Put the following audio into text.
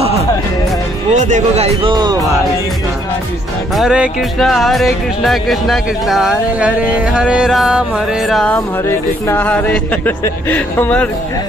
वो देखो गाइस, ओ भाई, हरे कृष्णा हरे कृष्णा कृष्णा कृष्णा हरे हरे, हरे राम हरे राम हरे कृष्णा हरे हरे। हमर।